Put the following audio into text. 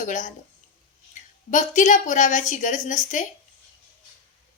सगळं आलं. भक्तीला पुराव्याची गरज नसते.